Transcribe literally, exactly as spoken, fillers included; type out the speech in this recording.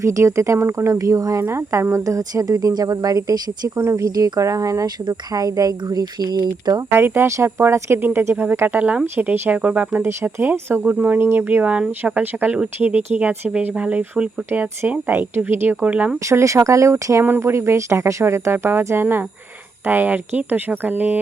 ভিডিওতে তেমন কোনো ভিউ হয় না। তার মধ্যে হচ্ছে দুই দিন যাবত বাড়িতে এসেছি, কোনো ভিডিও করা হয় না, শুধু খাই দাই ঘুরি ফিরি এই তো। বাড়িতে আসার পর আজকের দিনটা যেভাবে কাটালাম সেটাই শেয়ার করবো আপনাদের সাথে। So good morning everyone. সকাল সকাল উঠিয়ে দেখি গাছে বেশ ভালোই ফুল ফুটে আছে, তাই একটু ভিডিও করলাম। আসলে সকালে উঠে এমন পরিবেশ ঢাকা শহরে তো আর পাওয়া যায় না, তাই আর কি। তো সকালে।